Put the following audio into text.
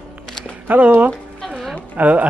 Halo. Halo.